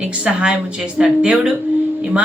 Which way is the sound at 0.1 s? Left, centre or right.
Right.